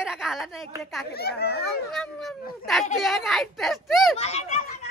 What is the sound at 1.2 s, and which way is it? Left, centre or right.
Speech, left.